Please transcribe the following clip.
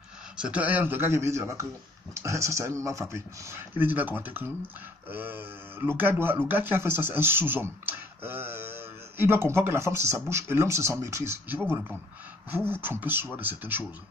C'est un gars qui vient dire là-bas que ça m'a frappé. Il dit dans le commentaire que le gars qui a fait ça, c'est un sous-homme. Il doit comprendre que la femme, c'est sa bouche et l'homme, c'est sa maîtrise. Je vais vous répondre. Vous vous trompez souvent de certaines choses.